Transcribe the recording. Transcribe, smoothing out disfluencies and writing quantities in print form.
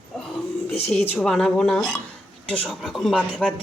বেশি কিছু বানাবো না, একটু সব রকম ভাতে ভাত।